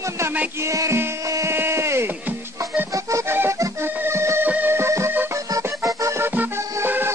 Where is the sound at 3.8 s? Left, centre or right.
Right.